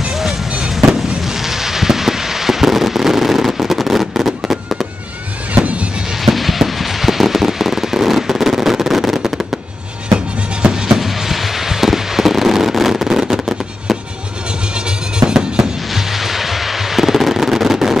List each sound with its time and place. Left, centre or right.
0.0 s fireworks: centre
5.5 s music: right
6.2 s firecracker: centre
10.0 s music: centre
15.1 s fireworks: centre